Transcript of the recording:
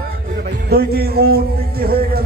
দুইটি উট বিক্রি হয়ে গেল।